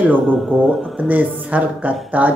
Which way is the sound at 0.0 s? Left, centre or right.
Right.